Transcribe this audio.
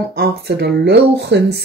Achter de leugens.